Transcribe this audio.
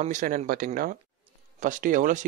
Promise என்னென்னு பார்த்தீங்கன்னா, first எவ்வளோ.